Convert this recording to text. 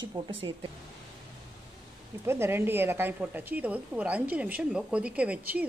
போட்டு சேர்த்து இப்போ இந்த 2 ஏலக்காயும் போட்டாச்சு. இதை வந்து ஒரு 5 நிமிஷம் நம்ம கொதிக்க வச்சு.